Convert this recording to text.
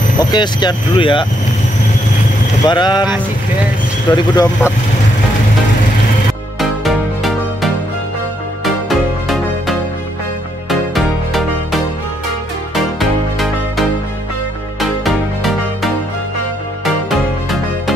Oke, sekian dulu ya. Lebaran 2024.